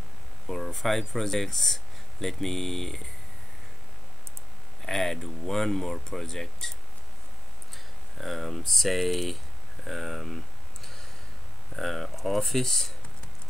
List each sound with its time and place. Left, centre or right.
0.5 s speech: centre
4.8 s speech: centre
7.7 s speech: centre
11.7 s speech: centre